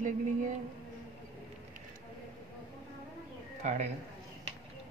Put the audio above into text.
लग रही है। काटेगा।